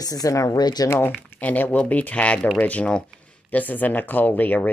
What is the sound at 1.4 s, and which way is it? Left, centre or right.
Speech, left.